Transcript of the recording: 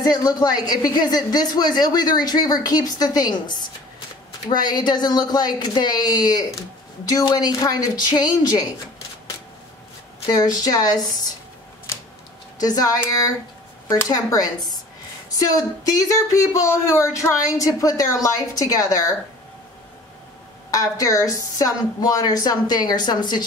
Doesn't look like it, because this was Ilby the Retriever keeps the things, right? It doesn't look like they do any kind of changing. There's just desire for temperance. So these are people who are trying to put their life together after someone or something or some situation.